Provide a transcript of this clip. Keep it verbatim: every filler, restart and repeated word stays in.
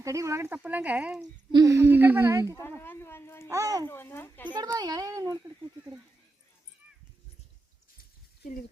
ಕಡಿ ಉಳ್ಳಾಗಡ್ಡಿ ತಪ್ಪಲಂಗ. ಈ ಕಡೆ ಬರ, ಈ ಕಡೆ ಬಾ. ಆ, ಈ ಕಡೆ ಬಾ, ಎಳೆ ಎಳೆ ನೋಡ್ಕೊಡ್ತೀನಿ ಈ ಕಡೆ. ಇಲ್ಲಿ.